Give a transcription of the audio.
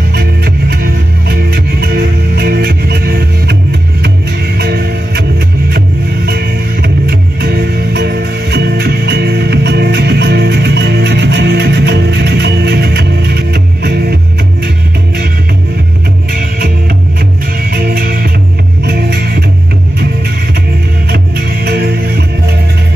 (no speech)